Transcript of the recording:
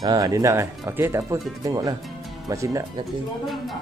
Ha, dia nak eh. Okey, tak apa, kita tengoklah. Masih nak kata.